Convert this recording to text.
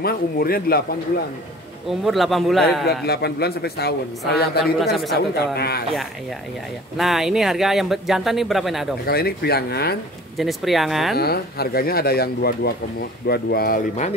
Umurnya 8 bulan. Umur 8 bulan. Dari 8 bulan sampai setahun. Kalau yang tadi itu kan setahun ke atas. Iya. Nah, ini harga yang jantan nih berapa ini, Adom? Nah, kalau ini priangan. Jenis priangan. Nah, harganya ada yang 22,225.